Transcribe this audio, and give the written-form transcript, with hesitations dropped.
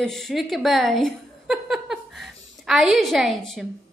Chique bem. Aí, gente,